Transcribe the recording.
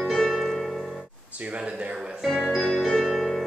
So you've ended there with.